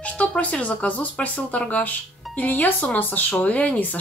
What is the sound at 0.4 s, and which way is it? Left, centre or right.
Speech, left.